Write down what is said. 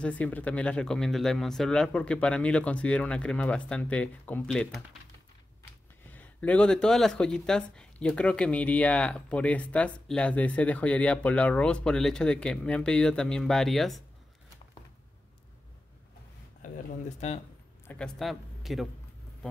Siempre también les recomiendo el Diamond Cellular porque para mí lo considero una crema bastante completa. Luego de todas las joyitas, yo creo que me iría por estas, las de C de Joyería Polar Rose, por el hecho de que me han pedido también varias. A ver, ¿dónde está? Acá está. Quiero